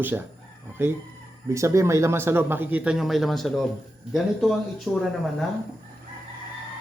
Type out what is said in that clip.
Siya. Okay? Ibig sabihin, may laman sa loob. Makikita nyo may laman sa loob. Ganito ang itsura naman ng